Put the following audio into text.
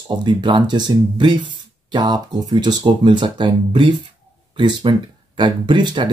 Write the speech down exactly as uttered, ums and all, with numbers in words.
Of the branches in brief, क्या आपको future scope मिल सकता है in brief, placement का एक ब्रीफ।